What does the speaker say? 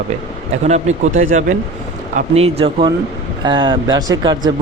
এখন আপনি কোথায় যাবেন? আপনি যখন বাসে কার্য।